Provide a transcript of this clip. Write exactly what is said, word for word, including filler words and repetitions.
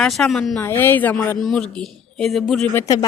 সামান না, এই যে আমার মুরগি, এই যে বুড়ি বাড়িতে।